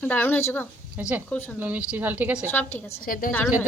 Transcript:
দারুণ হয়েছে গো। হয়েছে? খুব সুন্দর। মিষ্টি ঝাল ঠিক আছে? সব ঠিক আছে, সেদ্ধ হয়েছে। দারুণ।